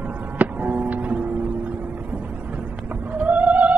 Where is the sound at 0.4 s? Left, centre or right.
Right.